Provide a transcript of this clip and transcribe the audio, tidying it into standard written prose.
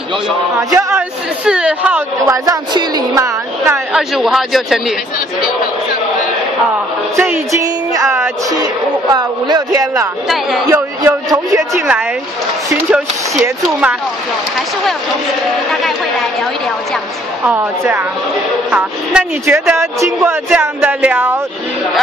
啊，就24号晚上驱离嘛，那25号就成立。还是26号上班。哦，这已经5、6天了。对对。有同学进来寻求协助吗？有，还是会有同学大概会来聊一聊这样子。哦，这样，好，那你觉得经过这样的聊？